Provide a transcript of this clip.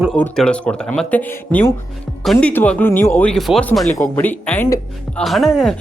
ಅವ್ರು ತಿಳಿಸ್ಕೊಡ್ತಾರೆ. ಮತ್ತು ನೀವು ಖಂಡಿತವಾಗ್ಲೂ ನೀವು ಅವರಿಗೆ ಫೋರ್ಸ್ ಮಾಡ್ಲಿಕ್ಕೆ ಹೋಗ್ಬೇಡಿ. ಆ್ಯಂಡ್ ಹಣ.